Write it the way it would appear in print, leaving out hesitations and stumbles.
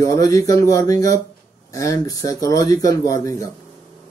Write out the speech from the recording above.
Physiological warming up and psychological warming up.